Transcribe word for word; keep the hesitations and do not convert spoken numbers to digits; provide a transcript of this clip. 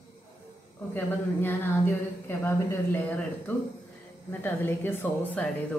Okay, അപ്പം ഞാൻ ആദ്യം ഒരു കെബാബിന്റെ ഒരു ലെയർ എടുത്തു. എന്നിട്ട് അതിലേക്ക് സോസ് ആഡ് ചെയ്തു.